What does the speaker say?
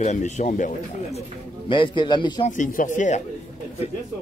La méchante, ben, mais est-ce que la méchante, c'est une sorcière?